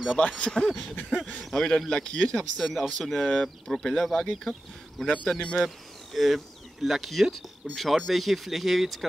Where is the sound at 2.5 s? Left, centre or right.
Centre.